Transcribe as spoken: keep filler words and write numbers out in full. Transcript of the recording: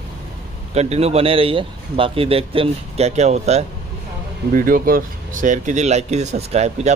Continue बने रहिए, बाकी देखते हैं क्या क्या होता है। वीडियो को शेयर कीजिए, लाइक कीजिए, सब्सक्राइब कीजिए।